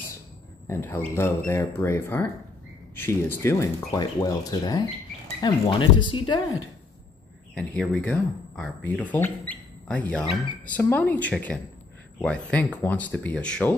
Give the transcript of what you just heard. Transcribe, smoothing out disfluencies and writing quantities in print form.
And hello there, Braveheart. She is doing quite well today and wanted to see Dad. And here we go, our beautiful Ayam Cemani chicken, who I think wants to be a shoulder.